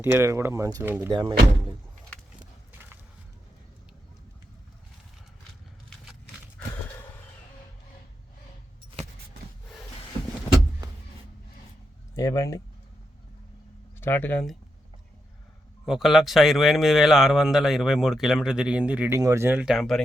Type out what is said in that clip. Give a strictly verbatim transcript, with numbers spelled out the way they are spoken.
Interior కూడా మంచిగా ఉంది, డ్యామేజ్ ఏం లేదు. ఏ బండి స్టార్ట్ కాంది. ఒక లక్ష ఇరవై ఎనిమిది వేల ఆరు వందల ఇరవై మూడు కిలోమీటర్ తిరిగింది. Reading original, tampering.